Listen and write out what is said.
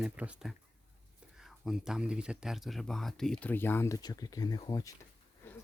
Непросте. Вон там, дивіться, теж дуже багато і трояндочок, яких не хочете.